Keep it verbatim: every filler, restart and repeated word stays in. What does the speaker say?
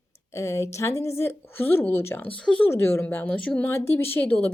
e, kendinizi huzur bulacağınız, huzur diyorum ben buna çünkü maddi bir şey de olabilir.